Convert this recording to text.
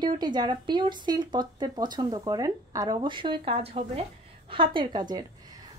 ভিডিওটি যারা pure silk পরতে পছন্দ করেন, আর অবশ্যই কাজ হবে হাতের কাজের।